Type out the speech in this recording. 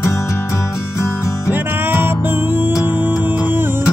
Then I moved.